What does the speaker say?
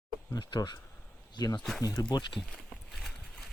Ну що ж, є наступні грибочки.